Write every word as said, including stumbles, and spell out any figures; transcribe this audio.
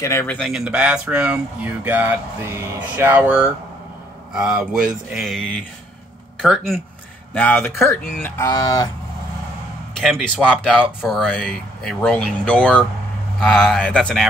And everything in the bathroom. You got the shower uh, with a curtain. Now the curtain uh, can be swapped out for a, a rolling door. Uh, that's an